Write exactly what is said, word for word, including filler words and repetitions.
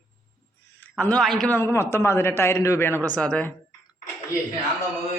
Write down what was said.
അന്ന് വാങ്ങിക്കുമ്പോൾ നമുക്ക് മൊത്തം പതിനെട്ടായിരം രൂപയാണ് പ്രസാദ്. അയ്യേ, ഞാൻ തന്നത്.